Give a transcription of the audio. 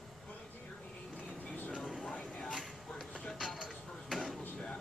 Here at the AT&T Center right now, where he was checked out by the Spurs medical staff.